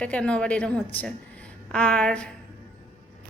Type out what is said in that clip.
কেন আবার এরম হচ্ছে? আর।